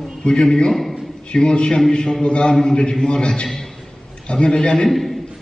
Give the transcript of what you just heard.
পূজনীয় শ্রীমৎ স্বামী সর্বগানন্দজি মহারাজ। আপনারা জানেন।